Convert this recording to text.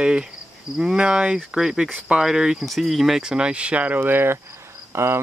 A nice great big spider. You can see he makes a nice shadow there.